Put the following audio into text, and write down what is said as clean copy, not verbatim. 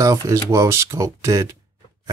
Is well sculpted.